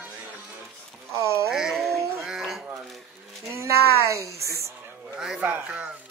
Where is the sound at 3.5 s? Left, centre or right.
Right.